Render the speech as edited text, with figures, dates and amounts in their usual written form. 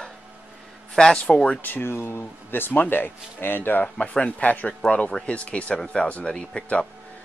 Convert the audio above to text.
Fast forward to this Monday, and my friend Patrick brought over his K7000 that he picked up.